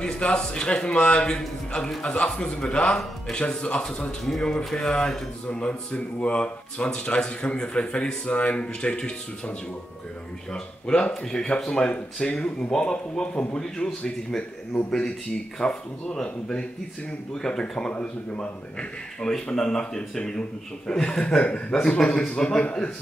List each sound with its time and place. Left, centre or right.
0.0 s a man's voice: left
5.5 s speech: left
10.5 s a man's voice: left
19.3 s a man's voice: centre
21.4 s a man's voice: left
21.8 s speech: centre